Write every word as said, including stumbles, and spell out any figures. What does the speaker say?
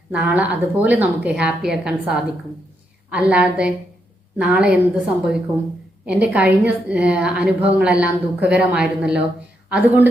നാളെ അതുപോലെ നമുക്ക് ഹാപ്പിയാക്കാൻ സാധിക്കും. അല്ലാതെ നാളെ എന്ത് സംഭവിക്കും, എന്റെ കഴിഞ്ഞ അനുഭവങ്ങളെല്ലാം ദുഃഖകരമായിരുന്നല്ലോ, അതുകൊണ്ട്.